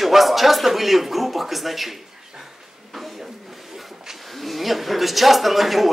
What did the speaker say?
У вас часто были в группах казначеи? Нет, то есть часто, но не